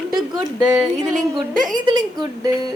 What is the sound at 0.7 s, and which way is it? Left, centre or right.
Speech, centre.